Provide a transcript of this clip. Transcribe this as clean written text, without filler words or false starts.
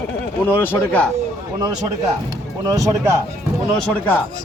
1500 টাকা, 1500 টাকা, 1500 টাকা, 1500 টাকা।